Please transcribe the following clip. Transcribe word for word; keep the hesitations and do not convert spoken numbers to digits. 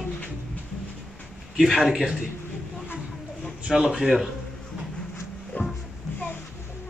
كيف حالك يا أختي؟ الحمد لله. ان شاء الله بخير.